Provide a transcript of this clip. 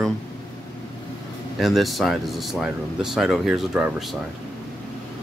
Room, and this side is the slide room. This side over here is the driver's side.